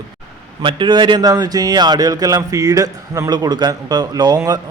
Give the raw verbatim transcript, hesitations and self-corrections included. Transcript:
മറ്റൊരു കാര്യം എന്താണെന്ന് വെച്ച് കഴിഞ്ഞാൽ, ഈ ആടുകൾക്കെല്ലാം ഫീഡ് നമ്മൾ കൊടുക്കാൻ ഇപ്പോൾ ലോങ്.